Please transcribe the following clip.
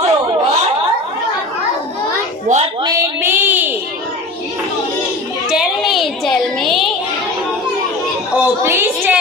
What? What may it be? Tell me, tell me. Oh, please tell.